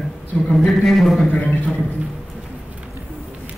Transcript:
So complete team work ಅಂತ ಹೇಳಕ್ಕೆ ಇಷ್ಟಪಡ್ತೀನಿ.